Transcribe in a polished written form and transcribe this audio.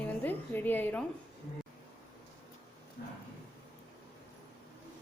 வந்து ரெடி ஆயிரும்.